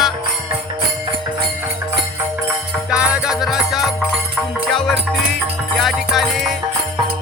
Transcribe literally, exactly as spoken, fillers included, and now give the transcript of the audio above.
टाळ गजराच्या घुमट्यावरती या ठिकाणी.